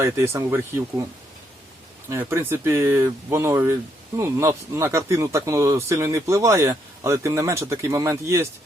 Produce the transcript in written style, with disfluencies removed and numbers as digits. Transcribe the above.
І саму верхівку. В принципі, воно, ну, на картину так воно сильно не впливає, але тим не менше такий момент є.